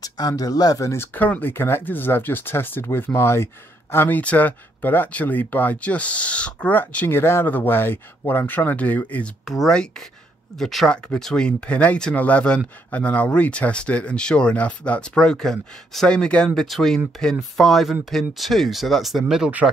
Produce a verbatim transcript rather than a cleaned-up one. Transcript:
and eleven is currently connected, as I've just tested with my ammeter, but actually by just scratching it out of the way, what I'm trying to do is break the track between pin eight and eleven, and then I'll retest it, and sure enough, that's broken. Same again between pin five and pin two, so that's the middle track.